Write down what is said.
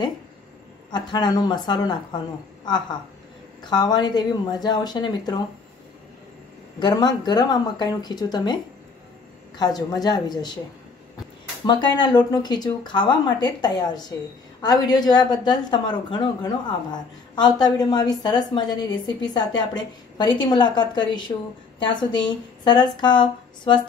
અથાણાનો મસાલો નાખવાનો. આહા, ખાવાની તો એવી મજા આવશે ને મિત્રો. ગરમા ગરમ આ મકાઈનું ખીચું તમે ખાજો, મજા આવી જશે. મકાઈના લોટનું ખીચું ખાવા માટે તૈયાર છે. આ વિડીયો જોયા બદલ તમારો ઘણો ઘણો આભાર. આવતા વિડીયોમાં આવી સરસ મજાની રેસીપી સાથે આપણે ફરીથી મુલાકાત કરીશું. ત્યાં સુધી સરસ ખાવ, સ્વસ્થ.